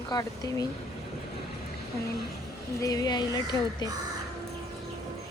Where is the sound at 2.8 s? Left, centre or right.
Centre.